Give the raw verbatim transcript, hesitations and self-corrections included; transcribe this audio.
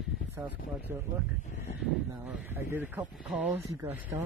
Sasquatch Outlook. Now, I did a couple calls, you guys don't.